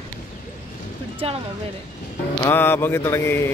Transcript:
പിടിച്ചാണോ mobile? ആ, പൊങ്ങി തുടങ്ങി.